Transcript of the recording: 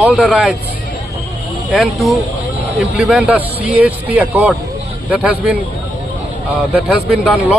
All the rights and to implement the CHT accord that has been done long.